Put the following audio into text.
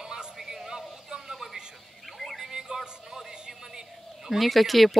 Никакие.